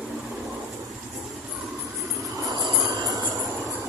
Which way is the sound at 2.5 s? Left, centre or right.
Right.